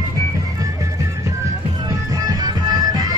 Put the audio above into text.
(no speech)